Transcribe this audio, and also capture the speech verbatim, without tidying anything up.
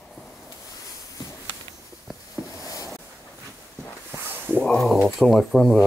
Wow, so my friend